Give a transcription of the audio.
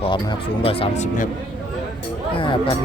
ปลอมนะครับสูง130นะครับ5,000